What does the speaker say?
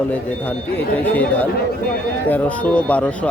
বলে যে ধানটি, এটাই সেই ধান। 1300, 1200।